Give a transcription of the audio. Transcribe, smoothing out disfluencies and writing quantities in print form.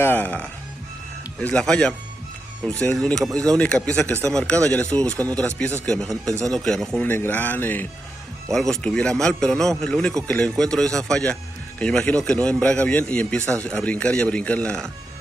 Es la falla. Pues es la única pieza que está marcada. Ya le estuve buscando otras piezas que a lo mejor pensando que a lo mejor un engrane o algo estuviera mal, pero no, lo único que le encuentro es esa falla, que yo imagino que no embraga bien y empieza a brincar y a brincar la